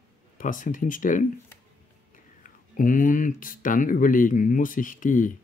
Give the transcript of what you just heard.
Passend hinstellen. Und dann überlegen, muss ich die